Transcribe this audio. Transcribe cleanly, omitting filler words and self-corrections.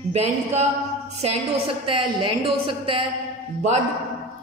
Bend का sand हो सकता है, लैंड हो सकता है, बड।